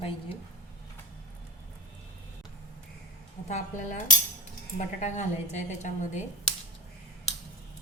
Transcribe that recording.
पाहिजे. आता आपल्याला बटाटा घालायचा आहे त्याच्यामध्ये.